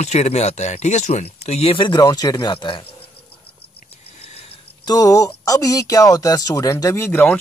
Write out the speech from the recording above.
State में आता है। ठीक है स्टूडेंट, तो ये फिर ग्राउंड स्टेट में आता है। तो अब ये क्या होता है स्टूडेंट, जब ये ग्राउंड